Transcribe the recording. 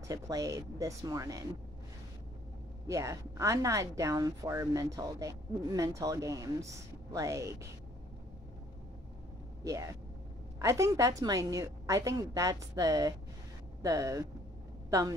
to play this morning. Yeah, I'm not down for mental games. Like, yeah. I think that's the thumb.